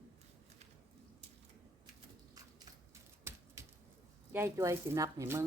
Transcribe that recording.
ยายจ่อยสินับให้เบิ่ง